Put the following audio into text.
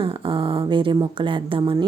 వేరే మొక్కలు వేద్దామని.